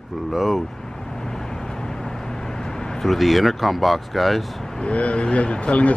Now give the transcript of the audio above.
Load. Through the intercom box, guys. Yeah, these guys are telling us.